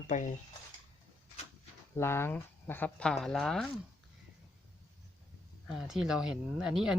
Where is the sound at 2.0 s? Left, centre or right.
Centre.